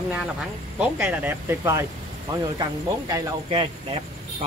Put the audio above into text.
Nay là khoảng 4 cây là đẹp tuyệt vời. Mọi người cần 4 cây là ok, đẹp.